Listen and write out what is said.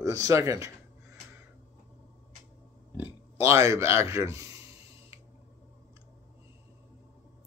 The second live action.